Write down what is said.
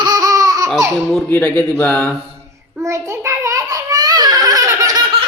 কাউকে মুরগি রেখে দিবা। মুরগি।